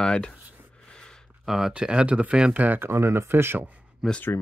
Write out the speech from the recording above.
To add to the fan pack on an official mystery.